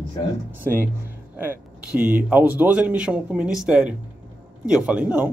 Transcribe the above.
Né? Sim. Que aos 12 ele me chamou para o ministério. E eu falei, não.